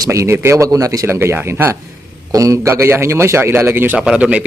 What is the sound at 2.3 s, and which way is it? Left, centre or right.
Speech, right.